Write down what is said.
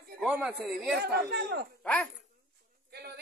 Coman, se diviertan. ¿Ah?